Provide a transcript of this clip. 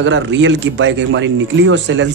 लग रहा रियल की बाइक हमारी निकली और।